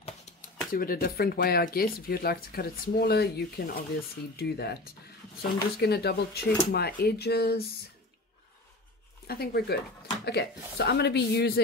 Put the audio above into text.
Do it a different way, I guess. If you'd like to cut it smaller, you can obviously do that. So I'm just going to double check my edges. I think we're good. Okay, so I'm going to be using